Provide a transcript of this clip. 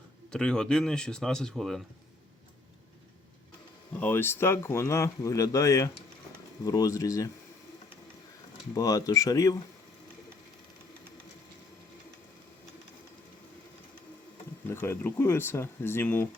3 години 16 хвилин. А ось так вона виглядає в розрізі. Багато шарів. Нехай друкується, зніму.